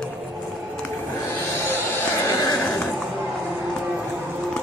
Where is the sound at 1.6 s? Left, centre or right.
Left.